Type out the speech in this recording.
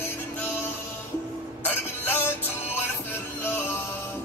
Ain't enough. I been lied to, I fell in love.